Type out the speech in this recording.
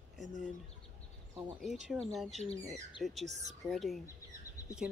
And then I want you to imagine it just spreading. You can